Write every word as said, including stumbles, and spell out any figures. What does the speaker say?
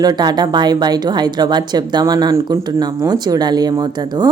Tata bye bye to Hyderabad చెప్దామని అనుకుంటున్నాము. చూడాలి ఏమవుతుందో.